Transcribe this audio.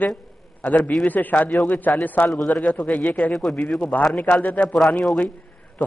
अगर बीवी से शादी हो गई, 40 साल गुजर गए, तो क्या ये कह के कोई बीवी को बाहर निकाल देता है पुरानी हो गई? तो।